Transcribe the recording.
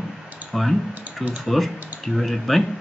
0.24 divided by.